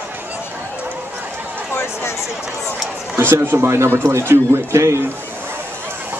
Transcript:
Reception by number 22, Whit Kane.